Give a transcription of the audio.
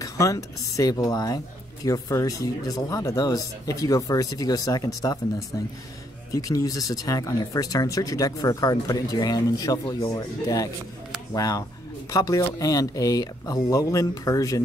Cunt Sableye. If you go first, there's a lot of those. If you go first, if you go second, stuff in this thing. If you can use this attack on your first turn, search your deck for a card and put it into your hand and shuffle your deck. Wow. Poplio and a Alolan Persian.